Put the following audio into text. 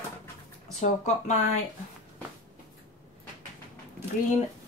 So I've got my green